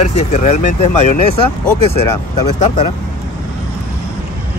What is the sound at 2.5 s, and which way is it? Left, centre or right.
Speech, left.